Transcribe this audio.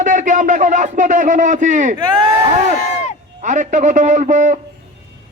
আমরা এখন রাজপথে এখনো আছি। আর আরেকটা কথা বলবো।